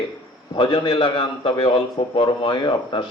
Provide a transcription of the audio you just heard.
ভজনে লাগান, তবে অল্প পরমায়ু আপনার।